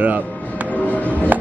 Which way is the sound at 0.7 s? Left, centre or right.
Left.